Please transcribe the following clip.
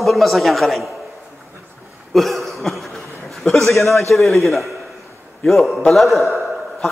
Bilmas ekan, qarang. O'ziga nima kerakligini. Yo'q, biladi.